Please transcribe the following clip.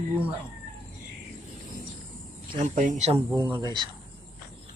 Bunga oh. Yan pa yung isang bunga, guys.